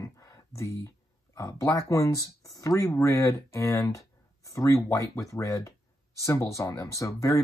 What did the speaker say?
The black ones, 3 red, and 3 white with red symbols on them. So very,